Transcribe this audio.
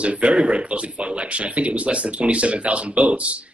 a very, very closely fought election. I think it was less than 27,000 votes.